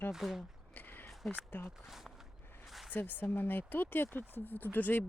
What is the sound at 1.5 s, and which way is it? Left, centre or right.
Speech, left.